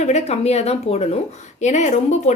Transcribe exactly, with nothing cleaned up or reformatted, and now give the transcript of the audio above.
விட கம்மியாக தான் போடணும். ஏன்னா ரொம்ப போட்டு.